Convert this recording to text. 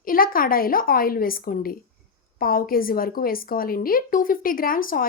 ఇలా కడాయిలో ఆయిల్ వేసుకోండి. పావు కేజీ వరకు వేసుకోవాలండి. 250 గ్రామ్స్.